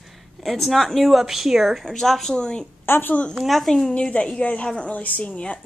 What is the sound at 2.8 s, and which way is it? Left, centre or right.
Speech, left.